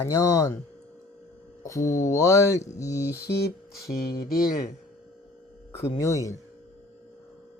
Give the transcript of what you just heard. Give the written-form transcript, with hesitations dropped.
년 9월 27일 금요일.